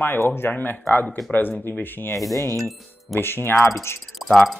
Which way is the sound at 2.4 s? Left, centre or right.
Right.